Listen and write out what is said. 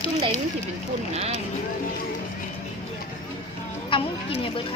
ซุ่มใดมันสิเป็นฝุ่นนะ อ่ะมึงกินอย่าเบิด.